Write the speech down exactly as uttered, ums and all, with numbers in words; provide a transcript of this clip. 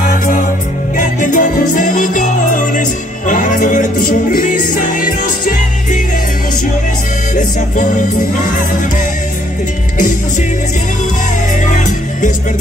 Que tengo ojos de botones para no ver tu sonrisa y no sentir emociones. Desafortunadamente, imposible que duela despertar.